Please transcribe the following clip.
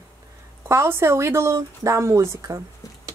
Qual o seu ídolo da música?